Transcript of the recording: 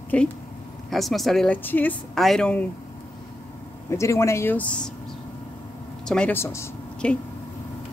Okay, has mozzarella cheese. I didn't want to use tomato sauce. Okay.